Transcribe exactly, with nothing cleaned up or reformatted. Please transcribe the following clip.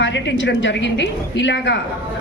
పర్యటించడం జరిగింది. ఇలాగా.